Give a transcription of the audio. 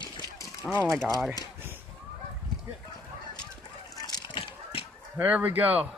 Oh my god. There we go.